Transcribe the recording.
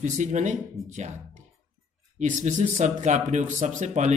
Species माने जाति। Species शब्द का प्रयोग सबसे पहले।